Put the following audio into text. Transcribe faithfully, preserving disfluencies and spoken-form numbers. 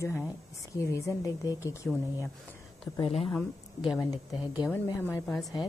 जो है इसकी रीज़न लिख दे कि क्यों नहीं है। तो पहले हम गिवन लिखते हैं। गिवन में हमारे पास है।